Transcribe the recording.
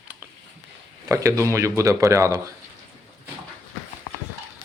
Так, я думаю, буде порядок.